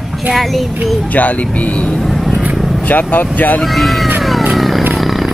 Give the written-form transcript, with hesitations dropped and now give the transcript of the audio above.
Jollibee. Jollibee. Shout out Jollibee.